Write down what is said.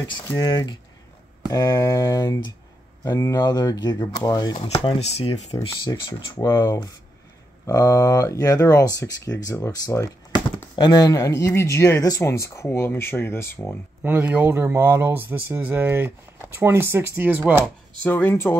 6 gig and another gigabyte. I'm trying to see if they're 6 or 12. Yeah, they're all 6 gigs, it looks like. And then an EVGA. This one's cool. Let me show you this one. One of the older models. This is a 2060 as well. So in total,